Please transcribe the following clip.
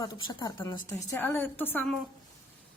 Tu przetarta na szczęście, ale to samo.